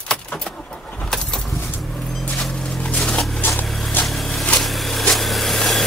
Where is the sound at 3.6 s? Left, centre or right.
Centre.